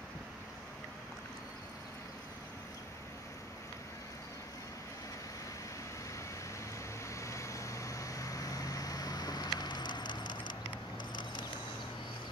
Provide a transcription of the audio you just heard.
(no speech)